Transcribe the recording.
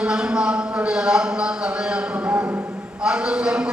مہما، تہاڈی آرادھنا کر رہے ہاں پربھو۔ اج سب۔